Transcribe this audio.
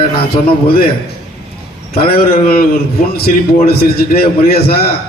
நான் சொன்னபோது தலைவர் அவர்கள் ஒரு புன் சிரிப்போடு சிரிச்சுட்டு, முருகேசா,